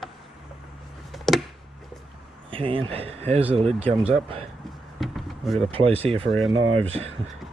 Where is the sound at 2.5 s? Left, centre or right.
Right.